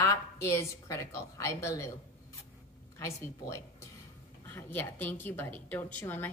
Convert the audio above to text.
That is critical. Hi, Baloo. Hi, sweet boy. Yeah, thank you, buddy. Don't chew on my